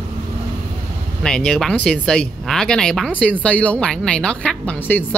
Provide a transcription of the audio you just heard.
Này như bắn CNC. À, cái này bắn CNC luôn các bạn, này nó khắc bằng CNC.